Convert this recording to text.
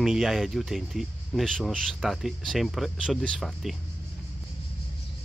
Migliaia di utenti ne sono stati sempre soddisfatti.